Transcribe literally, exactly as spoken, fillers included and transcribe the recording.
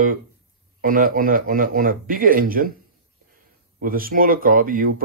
On a on a on a on a bigger engine with a smaller carby, you'll